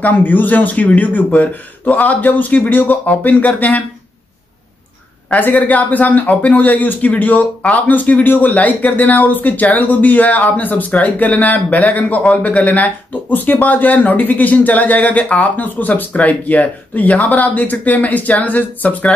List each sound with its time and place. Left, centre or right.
0.0 s speech: left
5.3 s speech: left